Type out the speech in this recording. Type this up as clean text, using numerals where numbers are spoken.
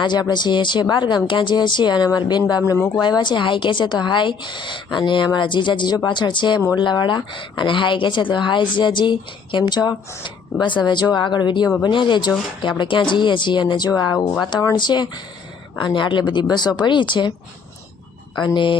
આજે આપણે જઈએ છીએ બારગામ. ક્યાં જઈએ છીએ? અને અમારા બેન બા અમને મૂકવા આવ્યા છે. હાય કહે છે તો હાય. અને અમારા જીજાજી જો પાછળ છે મોરલાવાળા, અને હાય કહે છે તો હાય જીજાજી, કેમ છો? બસ હવે જો આગળ વિડીયોમાં બન્યા રહેજો કે આપણે ક્યાં જઈએ છીએ. અને જો આવું વાતાવરણ છે અને આટલી બધી બસો પડી છે અને.